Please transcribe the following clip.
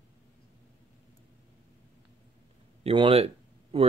You want it where